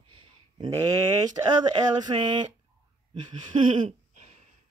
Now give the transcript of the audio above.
And there's the other elephant.